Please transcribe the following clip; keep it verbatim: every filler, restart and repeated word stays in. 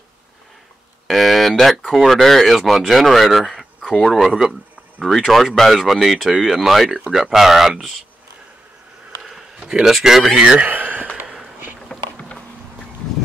And that cord there is my generator cord where I hook up to recharge batteries if I need to at night. We got power outages. Okay, let's go over here.